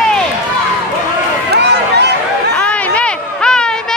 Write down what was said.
Jaime! Jaime!